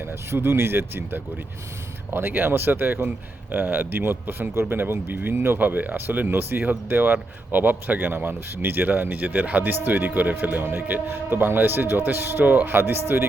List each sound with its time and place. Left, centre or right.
0.0 s a man's voice: right